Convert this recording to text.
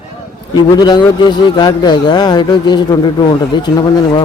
ఈ పుంజు రంగు వచ్చేసి కాకిడాగ, హైట్ వచ్చేసి 22 ఉంటుంది. చిన్న పందానికి బాగా.